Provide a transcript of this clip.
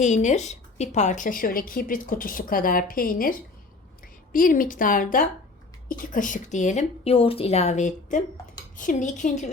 Peynir, bir parça şöyle kibrit kutusu kadar peynir, bir miktarda 2 kaşık diyelim yoğurt ilave ettim. Şimdi ikinci